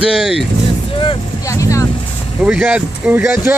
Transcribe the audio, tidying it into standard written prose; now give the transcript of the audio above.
Day. Yes, sir. Yeah, he's out. We got.